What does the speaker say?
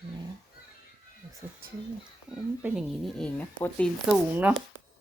สดชื่นมันเป็นอย่างนี้นี่เองนะ โปรตีนสูงเนาะ